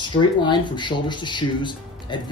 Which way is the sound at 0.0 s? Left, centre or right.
Centre.